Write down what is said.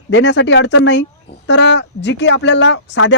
देण्यासाठी अडचण नाही. तर जी की आपल्याला साध्या.